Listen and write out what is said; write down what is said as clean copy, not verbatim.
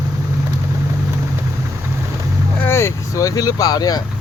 เอ้ย สวยขึ้นหรือเปล่าเนี่ย